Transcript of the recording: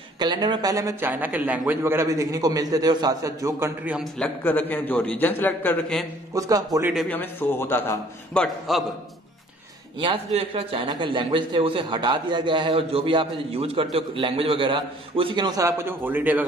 Calendar में पहले हमें चाइना के लैंग्वेज वगैरह भी देखने को मिलते थे और साथ साथ जो कंट्री हम सिलेक्ट कर रखे हैं, जो रीजन सेलेक्ट कर रखे हैं, उसका हॉलीडे भी हमें शो होता था। बट अब यहाँ से जो एक्स्ट्रा चाइना का लैंग्वेज थे उसे हटा दिया गया है और जो भी आप यूज करते हो लैंग्वेज वगैरह उसी के अनुसार आपको जो हॉलीडे।